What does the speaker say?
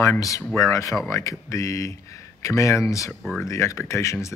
Times where I felt like the commands or the expectations that